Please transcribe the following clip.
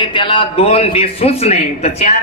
त्याला दोन दिसूच नाही तर चार.